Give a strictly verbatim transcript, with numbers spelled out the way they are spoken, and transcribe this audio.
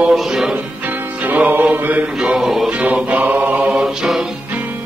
Zdrowym go zobaczę.